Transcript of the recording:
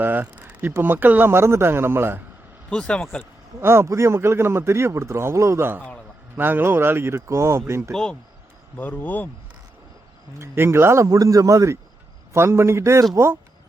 இப்போ மக்கள்லாம் மறந்துட்டாங்க நம்மளை. புதுசாக மக்கள். புதிய மக்களுக்கு நம்ம தெரியப்படுத்துகிறோம், அவ்வளவுதான். அவ்வளோதான். நாங்களும் ஒரு ஆள் இருக்கோம் அப்படின்ட்டு. வருவோம். எங்களால் முடிஞ்ச மாதிரி ஃபன் பண்ணிக்கிட்டே இருப்போம்.